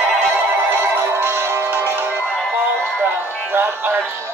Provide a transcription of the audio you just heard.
Calls from Rob Arch.